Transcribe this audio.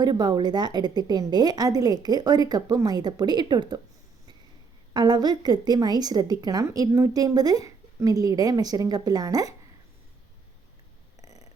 ഒരു ബൗളിത എടുത്തിട്ടുണ്ട്. അതിലേക്ക് 1 കപ്പ് മൈദപ്പൊടി ഇട്ടുകൊടുത്തു. അളവ് കൃത്യമായി ശ്രദ്ധിക്കണം. 250 മില്ലിയുടെ മെഷറിംഗ് കപ്പിലാണ്.